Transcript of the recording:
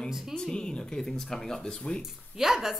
19. Okay, things coming up this week. Yeah, that's